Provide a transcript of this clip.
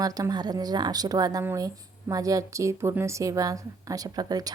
समर्थ महाराजांच्या आशीर्वादामुळे माझी आजची पूर्ण सेवा अशा प्रकारे.